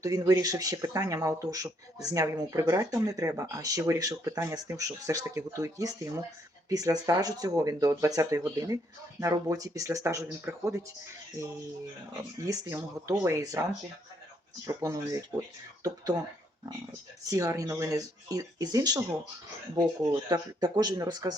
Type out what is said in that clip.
То він вирішив ще питання, мало того, що зняв йому прибирати там не треба, а ще вирішив питання з тим, що все ж таки готують їсти йому після стажу цього, він до 20-ї години на роботі, після стажу він приходить і їсти йому готове, і зранку пропонують. От. Тобто ці гарні новини і з іншого боку, також він розказав.